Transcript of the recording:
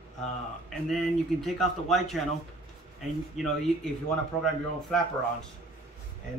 And then you can take off the white channel, and you know, if you want to program your own flaperons. And